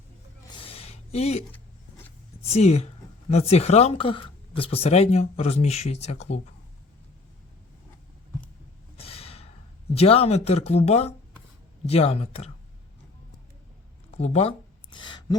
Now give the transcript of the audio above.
І на цих рамках безпосередньо розміщується клуб. Діаметр клуба, ну,